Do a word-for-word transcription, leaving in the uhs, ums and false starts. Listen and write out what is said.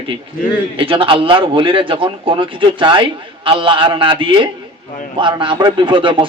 ঠিক। এই জন্য আল্লাহর ওলিরা যখন কোনো কিছু চাই, আল্লাহ আর না দিয়ে পারে না। আমরা বিপদে।